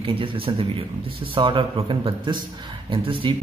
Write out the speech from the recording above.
You can just listen to the video. This is sort of broken, but this in this deep.